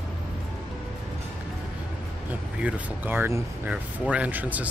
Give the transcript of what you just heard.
A beautiful garden. There are 4 entrances.